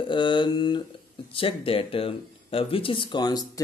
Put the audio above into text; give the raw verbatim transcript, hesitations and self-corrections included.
uh, check that um, uh, which is constant.